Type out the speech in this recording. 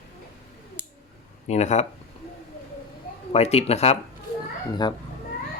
นี่นะครับ ไฟติดนะครับ นี่ครับ